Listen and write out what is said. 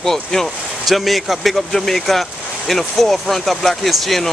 About, you know, Jamaica, big up Jamaica, in the forefront of black history, you know.